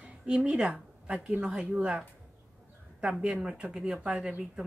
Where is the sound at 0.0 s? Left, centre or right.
Centre.